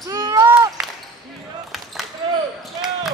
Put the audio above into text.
Up!